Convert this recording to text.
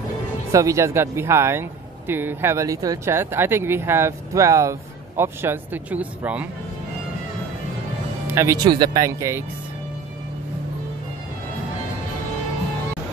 So we just got behind to have a little chat. I think we have 12 options to choose from. And we choose the pancakes.